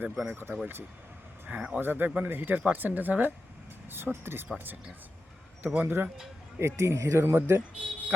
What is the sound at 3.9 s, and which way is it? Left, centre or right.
Speech, right.